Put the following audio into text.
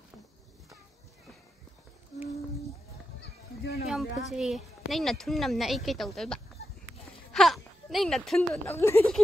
ꯌꯥꯝ ꯐꯖꯩꯌꯦ꯫ ꯅꯪ ꯅꯊꯨꯟ ꯅꯝꯅ ꯑꯩ ꯀꯩ ꯇꯧꯗꯣꯏꯕ? ꯍꯥ? ꯅꯪ ꯅꯊꯨꯟꯗꯣ ꯅꯝꯅ ꯑꯩ।